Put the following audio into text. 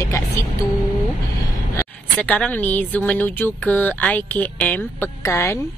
Dekat situ. Sekarang ni Zu menuju ke IKM Pekan.